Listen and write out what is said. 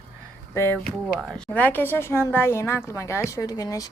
Ve bu var. Ve arkadaşlar, şu an daha yeni aklıma geldi. Şöyle güneş